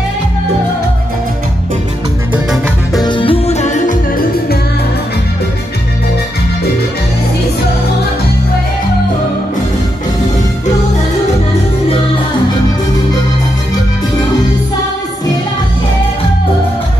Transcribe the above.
Luna, luna, luna, sin su amor me muero. Luna, luna, luna, tú sabes que la quiero.